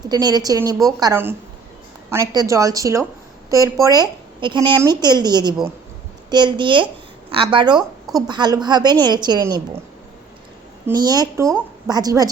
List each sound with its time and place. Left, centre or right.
0.1 s a woman's voice: centre
10.8 s a woman's voice: centre